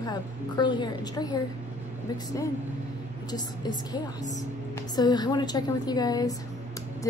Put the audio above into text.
Have curly hair and straight hair mixed in. It just is chaos. So I want to check in with you guys.